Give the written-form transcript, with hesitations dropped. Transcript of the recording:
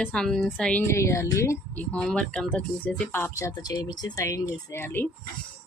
Sign చేయాలి. ఈ homework అంతా చూసేసి పాప చేత చేయించి సైన్ చేసేయాలి.